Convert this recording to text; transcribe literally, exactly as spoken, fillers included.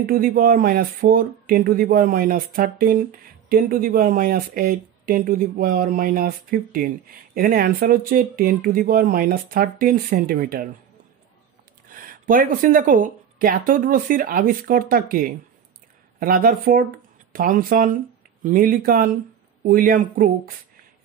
To the power minus four, ten to the power minus thirteen, ten to the power minus eight, ten to the power minus fifteen. এখানে answer হচ্ছে ten to the power minus thirteen centimetre. পরের question দেখো, cathode রশ্মির আবিষ্কর্তা কে? Rutherford, Thomson, Millikan, William Crookes.